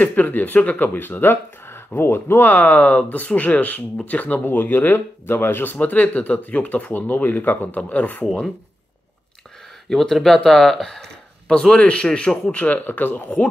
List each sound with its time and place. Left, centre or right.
0.0 s speech: left
5.8 s speech: left
9.8 s speech: centre; by 12.7 s left
12.7 s speech: left